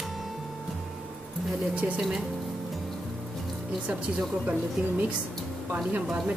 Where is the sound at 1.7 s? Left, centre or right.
Right.